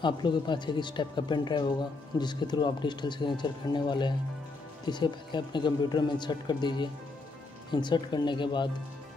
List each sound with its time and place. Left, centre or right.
0.0 s speech: centre